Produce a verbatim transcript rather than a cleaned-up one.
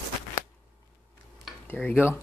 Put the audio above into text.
There you go.